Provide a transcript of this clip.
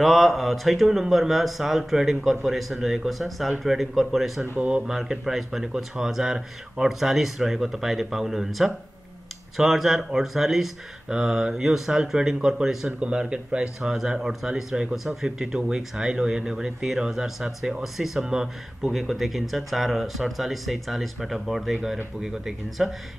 र छैटौँ नम्बरमा साल ट्रेडिङ कर्पोरेसन रहेको छ। साल ट्रेडिङ कर्पोरेसनको मार्केट प्राइस भनेको 6048 रहेको तपाईँले पाउनुहुन्छ। 6048, यो साल ट्रेडिङ कर्पोरेसनको मार्केट प्राइस 6048 रहेको छ। 52 weeks high low हेर्ने हो भने 13,780सम्म पुगेको देखिन्छ। 4740बाट बढ्दै गएर पुगेको देखिन्छ।